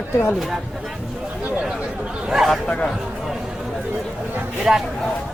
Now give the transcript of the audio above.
টাকা হালি। 8 টাকা।